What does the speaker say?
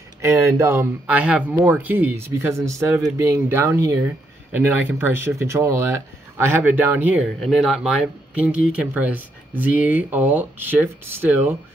And I have more keys because instead of it being down here and then I can press shift control and all that, I have it down here. And then my pinky can press Z, Alt, Shift still.